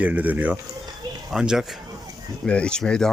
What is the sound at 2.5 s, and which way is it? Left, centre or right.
Speech, centre.